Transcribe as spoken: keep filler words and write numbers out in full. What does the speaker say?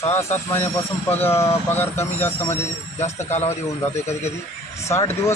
सहा सात महिन्यापासून पग पगार कमी जास्त, म्हणजे जास्त कालावधी होऊन जातो. कधी कधी साठ दिवस.